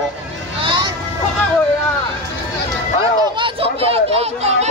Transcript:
还有，